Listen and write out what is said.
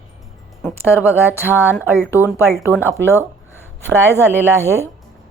तर बघा, छान अलटून पालटून आपलं फ्राय झालेलं आहे.